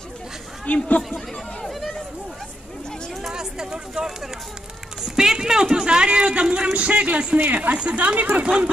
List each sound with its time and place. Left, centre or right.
0.7 s speech: left
3.3 s a sound: centre
5.0 s speech: centre; by 8.5 s right